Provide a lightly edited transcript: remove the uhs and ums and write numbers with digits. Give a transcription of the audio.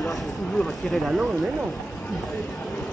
Là, faut toujours attirer la langue, mais non.